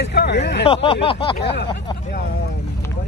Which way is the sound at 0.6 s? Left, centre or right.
Centre.